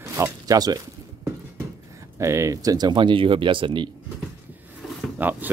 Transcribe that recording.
好，加水，哎，整整放进去会比较省力。然后水。